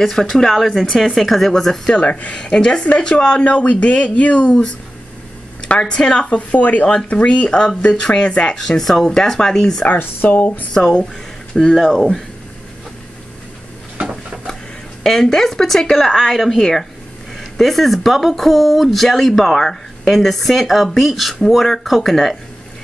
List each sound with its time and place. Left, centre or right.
0.0 s speech: centre
2.0 s speech: left
2.4 s speech: left
5.9 s speech: centre
6.2 s speech: left
8.5 s speech: centre
9.9 s speech: left
11.7 s speech: centre
15.0 s speech: centre